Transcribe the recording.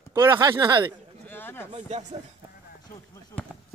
كلها خشنة هذه.